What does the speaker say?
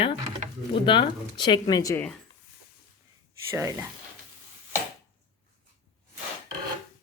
Bu da çekmeceye. Şöyle.